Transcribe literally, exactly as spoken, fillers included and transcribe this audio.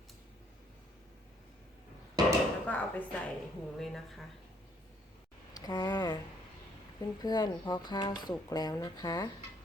แล้วก็เอาไปใส่หุงเลยนะคะ ค่ะ เพื่อนๆพอข้าวสุกแล้วนะคะ